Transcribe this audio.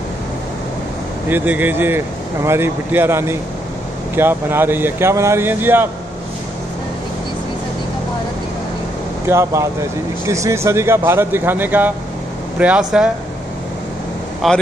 ये देखिए जी हमारी बिटिया रानी क्या बना रही है। क्या बना रही हैं जी आप? 21वीं सदी का भारत दिखा रही हूँ। क्या बात है जी, 21वीं सदी का भारत दिखाने का प्रयास है। और।